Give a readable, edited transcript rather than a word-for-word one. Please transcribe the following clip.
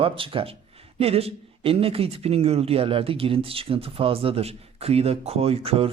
Çıkar. Nedir? Enine kıyı tipinin görüldüğü yerlerde girinti çıkıntı fazladır. Kıyıda koy,